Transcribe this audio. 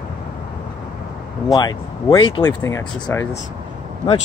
Light weightlifting exercises. Not